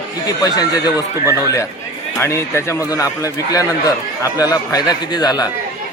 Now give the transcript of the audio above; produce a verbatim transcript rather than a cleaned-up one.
किती पैशांच्या ज्या वस्तू बनवल्या आणि त्याच्यामधून आपल्या विकल्यानंतर आपल्याला फायदा किती झाला.